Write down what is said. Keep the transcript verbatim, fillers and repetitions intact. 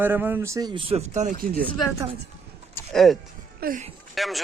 Kameramanımız ise Yusuf Tan ikinci. Süper tamam. Evet.